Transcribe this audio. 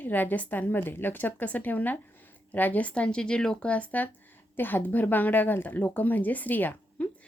राजस्थानमध्ये. लक्षात कसं ठेवणार? राजस्थानचे जे लोक असतात ते हातभर बांगड्या घालतात. लोक म्हणजे स्त्रिया.